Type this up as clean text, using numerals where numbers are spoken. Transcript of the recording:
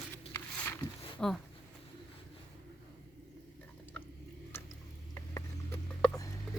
Oh.